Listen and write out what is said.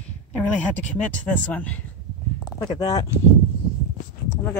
I really had to commit to this one. Look at that. Look